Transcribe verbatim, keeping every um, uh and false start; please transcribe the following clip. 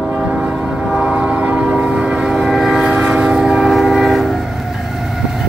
(no speech)